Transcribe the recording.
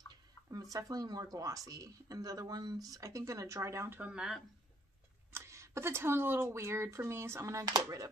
It's definitely more glossy. And the other one's, I think, gonna dry down to a matte. But the tone's a little weird for me, so I'm gonna get rid of